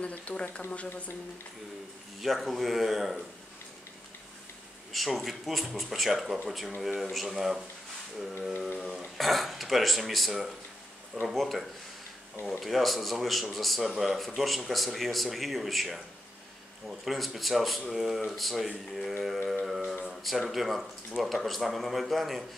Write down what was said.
Кандидатура, яка може його замінити? Я коли йшов у відпустку спочатку, а потім вже на теперішнє місце роботи, от, я залишив за себе Федорченка Сергія Сергійовича. От, в принципі, ця людина була також з нами на Майдані.